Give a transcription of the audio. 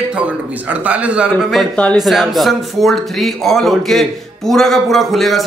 8000 rupees, 48,000 रुपए में Samsung fold 3 all okay, पूरा का पूरा खुलेगा।